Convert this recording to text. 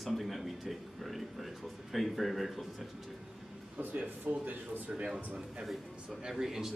Something that we take very, very close, pay very, very close attention to. Plus, we have full digital surveillance on everything, so every inch of